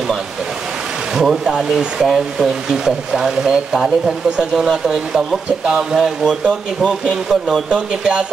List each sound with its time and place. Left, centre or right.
1.1 s speech: centre
7.7 s speech: centre